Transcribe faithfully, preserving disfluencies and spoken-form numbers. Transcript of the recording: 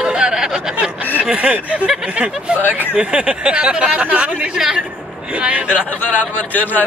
रातो रात नामो निशान। रातों रात मच्छर।